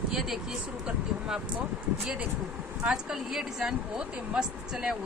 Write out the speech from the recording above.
ये देखिए, शुरू करती हूँ मैं आपको। ये देखो, आजकल ये डिजाइन बहुत ही मस्त चले हुआ।